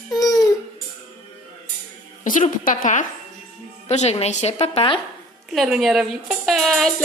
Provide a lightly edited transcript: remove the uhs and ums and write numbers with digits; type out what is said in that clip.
Zrób papa. Pożegnaj się, papa. Klarunia robi papa.